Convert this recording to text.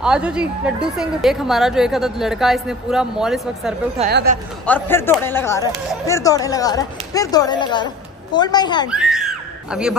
आ जाओ जी लड्डू सिंह। एक हमारा जो एक अदद लड़का, इसने पूरा मॉल इस वक्त सर पे उठाया हुआ है और फिर दौड़ने लगा रहा है, फिर दौड़ने लगा रहा है, फिर दौड़ने लगा रहा है। Hold my hand. अब ये।